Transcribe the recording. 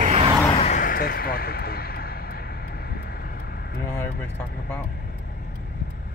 Test rocket thing. You know how everybody's talking about?